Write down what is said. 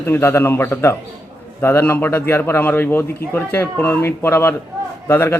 তুমি দাদার নম্বরটা দাও। দাদার নম্বরটা দেওয়ার পর আমার ওই বৌদি কী করেছে, 15 মিনিট পর আবার দাদার কাছে।